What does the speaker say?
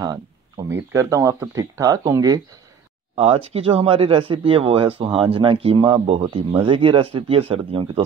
उम्मीद करता हूँ आप सब ठीक ठाक होंगे। आज की जो हमारी रेसिपी है वो है सुहांजना कीमा। बहुत ही मज़े की रेसिपी है, सर्दियों की तो।